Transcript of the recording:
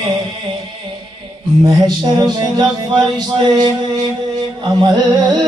महशर में जब फरिश्ते अमल।